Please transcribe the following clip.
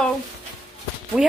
We